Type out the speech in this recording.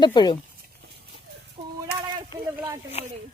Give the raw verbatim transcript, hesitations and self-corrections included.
ഇപ്പോഴും. കൂടെ അവിടെ കിടക്കുന്നുണ്ട്. കൂടി.